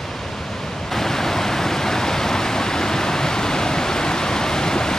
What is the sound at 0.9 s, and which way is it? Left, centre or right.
Pink noise, centre.